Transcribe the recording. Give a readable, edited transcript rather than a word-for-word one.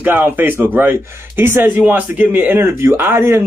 Guy on Facebook, right? He says he wants to give me an interview. I didn't